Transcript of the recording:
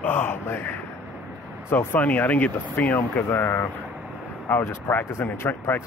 Oh man. So funny, I didn't get to film because I was just practicing and practicing.